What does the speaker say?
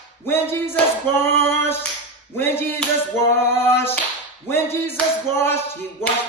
When Jesus washed, when Jesus washed, when Jesus washed, he washed.